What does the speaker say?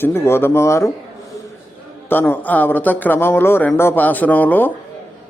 గోదమ్మవారు. తను ఆ వ్రత క్రమంలో రెండవ పాసురంలో.